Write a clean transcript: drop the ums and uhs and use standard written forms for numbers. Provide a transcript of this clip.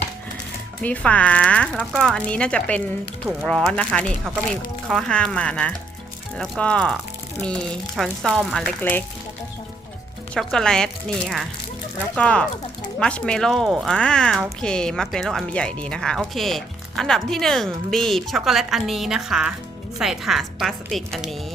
มีฝาแล้วก็อันนี้น่าจะเป็นถุงร้อนนะคะ นี่เขาก็มีข้อห้ามมานะ แล้วก็มีช้อนส้อมอันเล็กๆ ช็อกโกแลตนี่ค่ะ แล้วก็มัชเมลโล่โอเคมัชเมลโล่อันใหญ่ดีนะคะ โอเค อันดับที่ 1 บีบช็อกโกแลตอันนี้นะคะ ใส่ถาดพลาสติกอันนี้